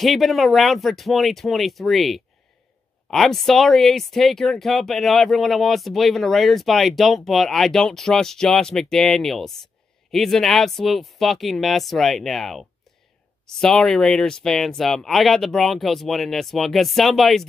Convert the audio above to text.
keeping him around for 2023. I'm sorry, Ace Taker and Company, and everyone that wants to believe in the Raiders, but I don't trust Josh McDaniels. He's an absolute fucking mess right now. Sorry, Raiders fans. I got the Broncos winning this one because somebody's